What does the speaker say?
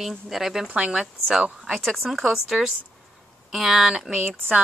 That I've been playing with. So I took some coasters and made some.